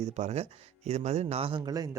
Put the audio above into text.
இது பாருங்கள், இது மாதிரி நாகங்களை இந்த